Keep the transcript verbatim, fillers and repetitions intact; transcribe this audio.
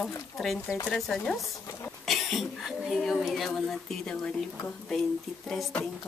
treinta y tres años. Yo me llamo Natividad Guayuco, veintitrés tengo.